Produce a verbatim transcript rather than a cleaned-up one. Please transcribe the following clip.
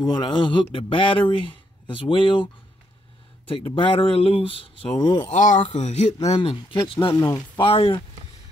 You wanna unhook the battery as well. Take the battery loose so it won't arc or hit nothing and catch nothing on fire.